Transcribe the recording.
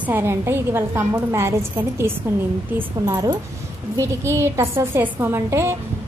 శారీ అంటే ఇది వాళ్ళ తమ్ముడు మ్యారేజ్ కని తీసుకున్నారు. వీటికి టస్సల్స్ వేసుకోమంటే.